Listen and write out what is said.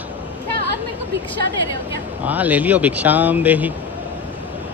क्या आप मेरे को भिक्षा दे रहे हो क्या? हाँ ले लियो, भिक्षाम देही।